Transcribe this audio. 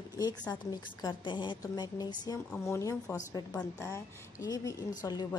एक साथ मिक्स करते हैं तो magnesium ammonium phosphate बनता है, ये भी इनसॉल्यूबल।